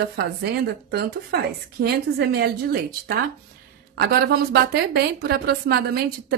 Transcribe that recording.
Da fazenda, tanto faz. 500 ml de leite, tá? Agora vamos bater bem por aproximadamente